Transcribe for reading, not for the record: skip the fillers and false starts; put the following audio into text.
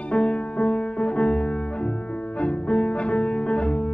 (no speech)